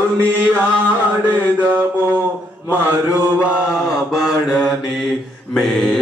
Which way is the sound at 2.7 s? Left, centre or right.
Right.